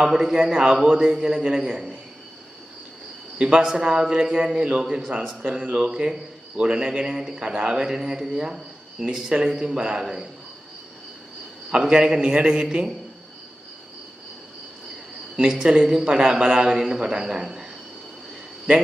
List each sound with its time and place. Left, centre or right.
0.0 s speech: centre
3.3 s a man's voice: centre
11.7 s speech: centre
15.4 s speech: centre